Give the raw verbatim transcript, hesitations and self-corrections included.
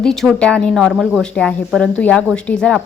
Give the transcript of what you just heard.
अगदी छोट्या आणि नॉर्मल गोष्टी आहे, परंतु या गोष्टी जर.